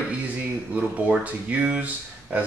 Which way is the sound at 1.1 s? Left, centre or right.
Right.